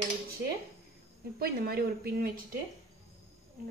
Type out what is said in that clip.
ஆயிடுச்சு. இப்போ இந்த மாதிரி ஒரு பின் வச்சுட்டு.